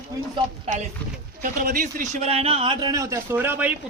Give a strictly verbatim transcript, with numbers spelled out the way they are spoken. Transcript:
Queens of palace. Chhatrapati Shri शिवरायांना आठ राण्या होत्या. सोयराबाई.